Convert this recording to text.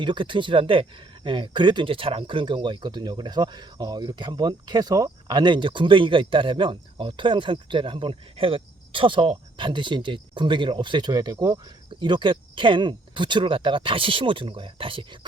이렇게 튼실한데 그래도 이제 잘 안 크는 경우가 있거든요. 그래서 이렇게 한번 캐서 안에 이제 굼벵이가 있다라면 토양 상습제를 한번 해 쳐서 반드시 이제 굼벵이를 없애줘야 되고, 이렇게 캔 부추를 갖다가 다시 심어주는 거예요. 다시.